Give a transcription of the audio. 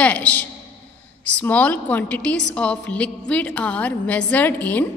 Dash. Small quantities of liquid are measured in.